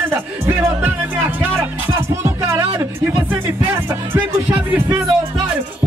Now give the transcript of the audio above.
Vem rodar na minha cara, bafão do caralho, e você me testa, vem com chave de fenda, otário.